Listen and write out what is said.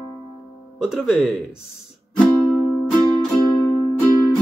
Outra vez.